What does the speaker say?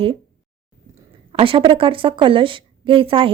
अशा प्रकारचा कलश घ्यायचा आहे.